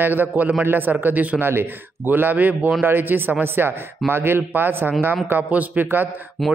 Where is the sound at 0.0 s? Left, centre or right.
Right.